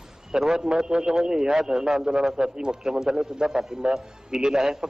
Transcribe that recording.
सर्वात महत्वाचं म्हणजे ह्या धरणं आंदोलनासाठी मुख्यमंत्र्यांनी सुद्धा पाठिंबा दिलेला आहे.